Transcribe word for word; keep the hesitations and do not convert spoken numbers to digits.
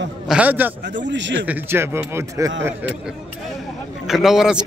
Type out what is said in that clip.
هذا هذا هو اللي جاب. جاب. كنا وراسك.